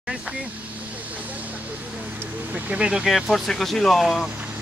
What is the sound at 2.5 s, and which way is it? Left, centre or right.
Speech, centre.